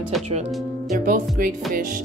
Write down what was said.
Tetra. They're both great fish.